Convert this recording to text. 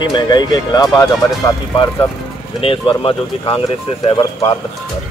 महंगाई के खिलाफ आज हमारे साथी पार्षद विनेश वर्मा, जो कि कांग्रेस से सहवर्त पार्षद।